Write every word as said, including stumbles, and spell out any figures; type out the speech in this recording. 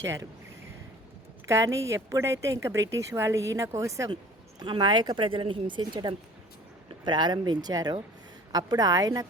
కానీ ఎప్పుడైతే ఇంకా బ్రిటిష్ వాళ్ళు ఈయన కోసం అమాయక ప్రజలను హింసించడం ప్రారంభించారో, అప్పుడు ఆయన.